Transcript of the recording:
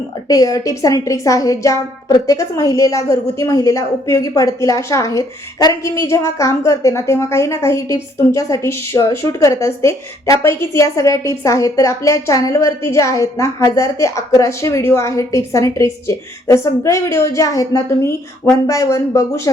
Tips आणि tricks आहेत ज्या प्रत्येकच महिलेला, घरगुती महिलेला उपयोगी पडतील अशा आहेत. कारण की मी जेव्हा काम करते ना, तेव्हा काही ना काही टिप्स तुमच्यासाठी शूट करत असते. त्यापैकीच या सगळ्या टिप्स आहेत. तर आपल्या चॅनलवरती जे आहेत ना, 1000 ते 1100 व्हिडिओ आहेत टिप्स आणि ट्रिक्सचे. तर सगळे व्हिडिओ जे आहेत ना, तुम्ही one by one बघू शकता.